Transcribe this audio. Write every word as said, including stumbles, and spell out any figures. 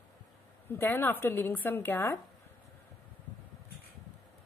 Then after leaving some gap,